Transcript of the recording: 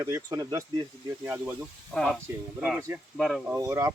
તો 110 દિવસની આજુબાજુ આ પાક છે અહીંયા, બરાબર છે? બરાબર. और आप.